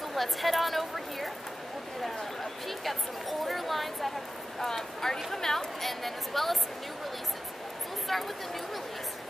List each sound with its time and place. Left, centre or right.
0.1 s a woman's voice: centre
5.0 s a woman's voice: centre
5.8 s a woman's voice: centre
8.1 s a woman's voice: centre